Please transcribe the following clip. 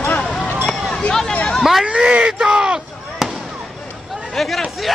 ¡Malditos! ¡Desgraciados!